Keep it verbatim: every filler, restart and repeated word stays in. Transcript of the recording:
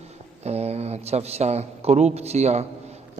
Е, Ця вся корупція.